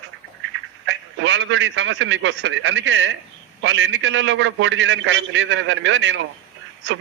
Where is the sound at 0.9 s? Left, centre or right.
Right.